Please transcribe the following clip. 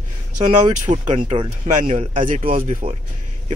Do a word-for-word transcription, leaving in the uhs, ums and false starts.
So now it's foot controlled, manual as it was before. If